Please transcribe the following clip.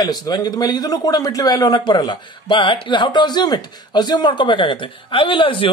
Values. ಹಂಗಿದ ಮೇಲೆ ಇದನ್ನು ಕೂಡ ಮಿಡ್ಲ್ ವ್ಯಾಲ್ಯೂ ಅನ್ನಕ್ ಬರಲ್ಲ. But you have to assume it. Assume ಮಾಡ್ಕೋಬೇಕಾಗತ್ತೆ. I will assume.